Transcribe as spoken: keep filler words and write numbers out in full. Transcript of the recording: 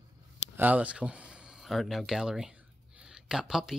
Oh, that's cool. Art Now Gallery. Got puppy.